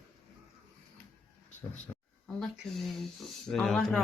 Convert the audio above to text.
Çox sağ Allah köməyiniz olsun. Allah Sizə yardım.